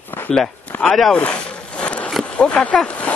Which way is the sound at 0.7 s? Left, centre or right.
Left.